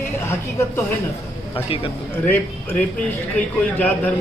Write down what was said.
हकीकत तो है ना सर। हकीकत तो रेपिस्ट की कोई जात धर्म।